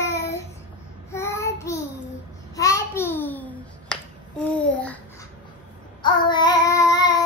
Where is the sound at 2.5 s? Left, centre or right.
Centre.